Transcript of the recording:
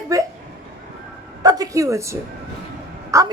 দেখবে, তাতে কি হয়েছে? আমি।